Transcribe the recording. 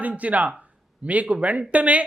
మీకు వెంటనే.